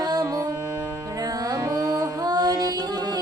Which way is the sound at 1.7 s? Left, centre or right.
Right.